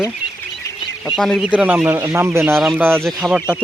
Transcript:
পানির ভিতরে নামবে না। আর আমরা যে খাবারটা।